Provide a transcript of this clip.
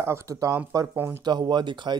अख्ताम पर पहुंचता हुआ दिखाई।